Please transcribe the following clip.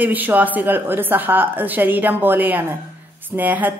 വിശ്വാസികൾ ഒരു ശരീരം പോലെയാണ്. സ്നേഹ.